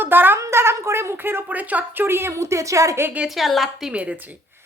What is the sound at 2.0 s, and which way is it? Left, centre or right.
Speech, right.